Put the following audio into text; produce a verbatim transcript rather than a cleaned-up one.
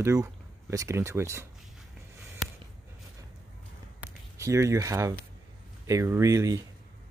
Ado, let's get into it. Here you have a really